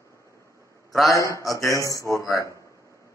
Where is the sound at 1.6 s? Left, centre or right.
Left.